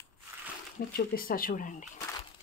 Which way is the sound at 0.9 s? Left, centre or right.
Left.